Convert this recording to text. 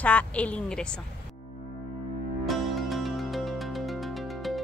Ya el ingreso.